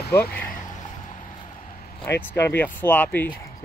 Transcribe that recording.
Book. It's going to be a floppy.